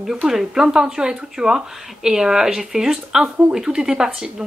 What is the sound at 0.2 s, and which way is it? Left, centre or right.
Speech, centre.